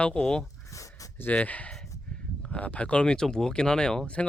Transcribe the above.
하고 이제 발걸음이 좀 무겁긴 하네요.